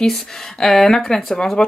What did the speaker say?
Nakręcę wam.